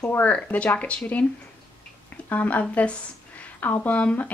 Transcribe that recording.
For the jacket shooting of this album.